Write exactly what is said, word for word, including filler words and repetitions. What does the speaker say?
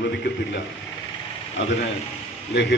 അനുവദിക്കത്തില്ല. അതിന് ലഹരി.